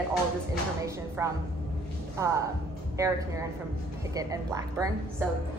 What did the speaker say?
All of this information from Eric Muir and from Pickett and Blackburn. So